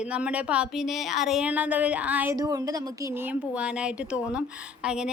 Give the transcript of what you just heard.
നമ്മുടെ പാപ്പിനെ അറിയണത് ആയതുകൊണ്ട് നമുക്ക് ഇനിയും പോകാനായിട്ട് തോന്നും. അങ്ങനെ.